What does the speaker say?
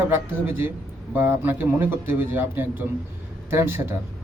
রাখতে হবে যে, বা আপনাকে মনে করতে হবে যে আপনি একজন ট্রেন্ড সেটার।